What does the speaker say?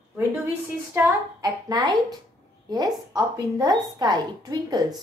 When do we see star? At night? Yes, up in the sky. It twinkles.